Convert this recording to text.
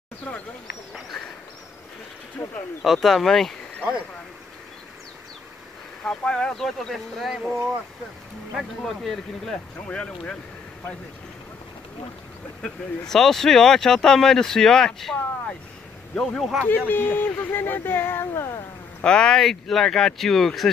Olha o tamanho. Olha. Rapaz, eu era doido pra ver esse trem, moço. Como é que desbloqueia ele aqui, Guilherme? É um L, é um L. Faz aí. Só os fiotes, olha o tamanho dos fiotes. Rapaz, eu vi o rabo Que dela aqui. Lindos, nenê dela. Ai, largatiuca, você